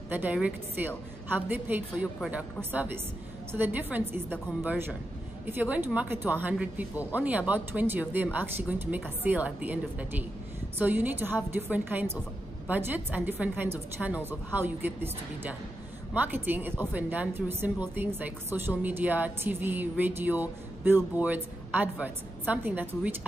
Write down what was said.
The direct sale. Have they paid for your product or service? So the difference is the conversion. If you're going to market to 100 people, only about 20 of them are actually going to make a sale at the end of the day. So you need to have different kinds of budgets and different kinds of channels of how you get this to be done. Marketing is often done through simple things like social media, TV, radio, billboards, adverts, something that will reach